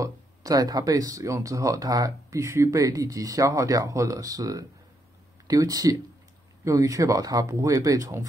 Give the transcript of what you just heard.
在它被使用之后，它必须被立即消耗掉或者是丢弃，用于确保它不会被重复。